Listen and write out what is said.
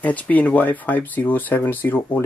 HP Envy 5070 OLED.